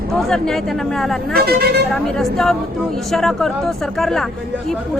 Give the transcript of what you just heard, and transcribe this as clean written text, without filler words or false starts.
तो जर न्याय त्यांना मिळाला नाही तर आम्ही रस्त्यावर उतरू. इशारा करतो सरकारला की.